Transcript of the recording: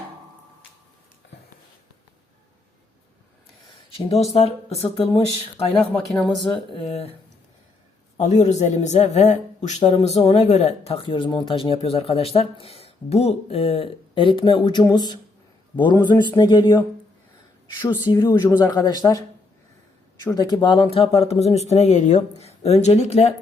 Şimdi dostlar, ısıtılmış kaynak makinamızı alıyoruz elimize ve uçlarımızı ona göre takıyoruz, montajını yapıyoruz arkadaşlar. Bu eritme ucumuz borumuzun üstüne geliyor. Şu sivri ucumuz arkadaşlar şuradaki bağlantı aparatımızın üstüne geliyor. Öncelikle